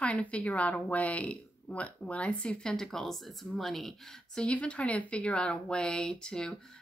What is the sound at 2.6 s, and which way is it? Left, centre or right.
Speech, centre.